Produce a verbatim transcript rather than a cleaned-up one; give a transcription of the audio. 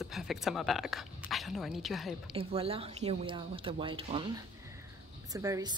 The perfect summer bag. I don't know, I need your help. And voila, here we are with the white one. It's a very